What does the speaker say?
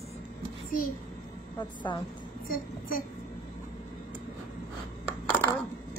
C. What's that? C. C. Good.